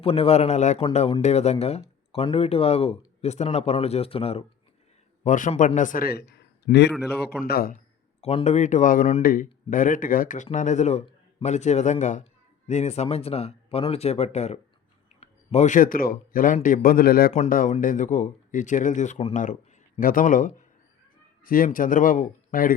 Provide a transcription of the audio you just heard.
నివారణ లేకుండా ఉండే విధంగా కొండవీటి వాగు విస్తరణ పనులు చేస్తున్నారు. వర్షం పడినా సరే నీరు నిలవకుండా కొండవీటి వాగు నుండి డైరెక్ట్గా కృష్ణానదిలో మలిచే విధంగా దీనికి సంబంధించిన పనులు చేపట్టారు. భవిష్యత్తులో ఎలాంటి ఇబ్బందులు లేకుండా ఉండేందుకు ఈ చర్యలు తీసుకుంటున్నారు. గతంలో సీఎం చంద్రబాబు నాయుడు.